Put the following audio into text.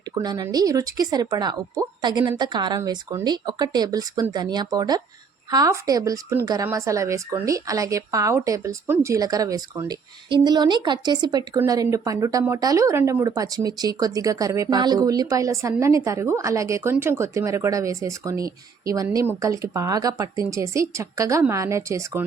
పెట్టుకున్నానండి. రుచికి సరిపడా ఉప్పు, తగినంత కారం వేసుకోండి. 1 టేబుల్ స్పూన్ ధనియా powder, half table spoon garam masala వేసుకోండి. అలాగే పావు టేబుల్ స్పూన్ జీలకర్ర వేసుకోండి. ఇందులోనే కట్ చేసి పెట్టుకున్న 2 పండు టమోటాలు, 2-3 పచ్చిమిర్చి, కొద్దిగా కరివేపాకు, 4 ఉల్లిపాయల సన్నని తరుగు, అలాగే కొంచెం కొత్తిమీర కూడా వేసేసుకొని ఇవన్నీ ముక్కలకి బాగా పట్టించేసి చక్కగా మ్యారినేట్ చేసుకోండి.